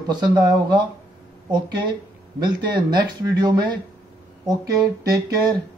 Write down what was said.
पसंद आया होगा। ओके, मिलते हैं नेक्स्ट वीडियो में। Okay, take care.